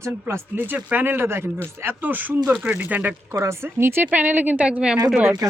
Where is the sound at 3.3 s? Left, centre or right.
Right; by 5.0 s centre.